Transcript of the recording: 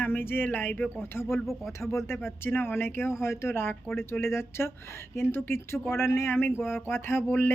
আমি যে লাইভে কথা বলবো, কথা বলতে পারছি না। অনেকেও হয়তো রাগ করে চলে যাচ্ছ, কিন্তু কিচ্ছু করার নেই। আমি কথা বললে।